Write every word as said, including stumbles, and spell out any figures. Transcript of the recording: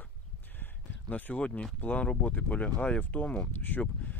На сьогодні план роботи полягає в тому, щоб